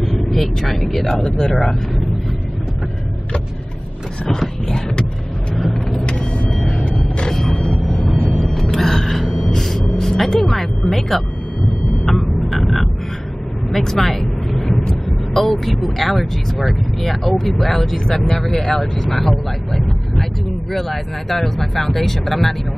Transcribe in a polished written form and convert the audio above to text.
Hate trying to get all the glitter off. So yeah. I think my makeup makes my old people allergies work. Yeah, old people allergies. I've never had allergies my whole life. Like, I do realize, and I thought it was my foundation, but I'm not even